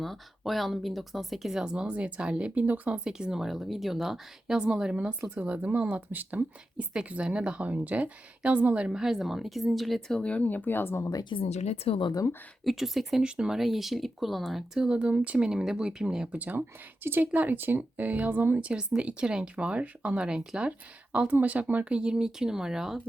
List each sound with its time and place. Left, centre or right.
0.0 s speech: centre; by 3.0 s right
3.0 s speech: centre
5.3 s speech: right; by 10.2 s centre
10.2 s speech: left
12.6 s speech: centre
13.2 s speech: centre
14.8 s speech: centre
16.4 s speech: right
18.5 s speech: centre